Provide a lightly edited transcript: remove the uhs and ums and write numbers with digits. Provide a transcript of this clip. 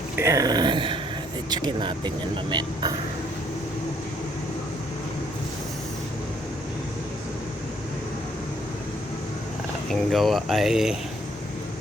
Ayan. I-checkin natin yan mamaya. Aking gawa ay.